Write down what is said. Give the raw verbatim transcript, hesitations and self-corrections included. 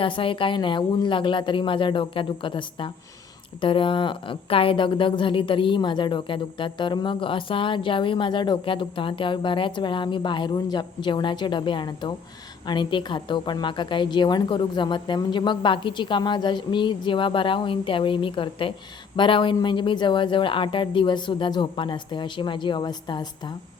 असं काय नाही, ऊन लागला तरी माझा डोक्या दुखत असता. तर काय दगदग झाली तरीही माझा डोक्या दुखतात. तर मग असा ज्यावेळी माझा डोक्या दुखता त्यावेळी बऱ्याच वेळा आम्ही बाहेरून ज जेवणाचे डबे आणतो आणि ते खातो. पण माका काही जेवण करूक जमत नाही. म्हणजे मग बाकीची कामं जश मी जेव्हा बरा होईन त्यावेळी मी करते. बरा होईन म्हणजे मी जवळजवळ आठ आठ दिवससुद्धा झोपान असते, अशी माझी अवस्था असता.